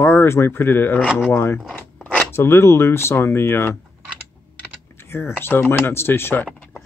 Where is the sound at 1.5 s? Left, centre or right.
Left.